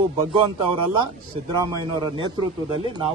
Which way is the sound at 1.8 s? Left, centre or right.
Centre.